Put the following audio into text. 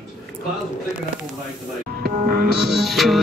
Clouds will thicken up overnight tonight.